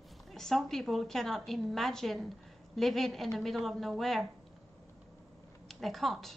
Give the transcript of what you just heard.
Some people cannot imagine living in the middle of nowhere. They can't.